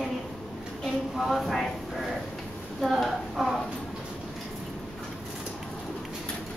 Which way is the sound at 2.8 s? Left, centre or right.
Centre.